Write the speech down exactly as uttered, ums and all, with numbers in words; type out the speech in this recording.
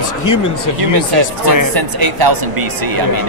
Humans Humans have used this plant. Since, since eight thousand B C. I mean,